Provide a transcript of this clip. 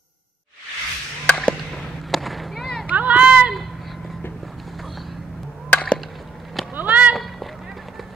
1-1. 1-1.